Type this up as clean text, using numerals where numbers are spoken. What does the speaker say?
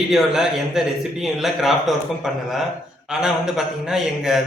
வீடியோவில் எந்த ரெசிபியும் இல்லை, கிராஃப்ட் ஒர்க்கும் பண்ணலை. ஆனால் வந்து பார்த்தீங்கன்னா எங்கள்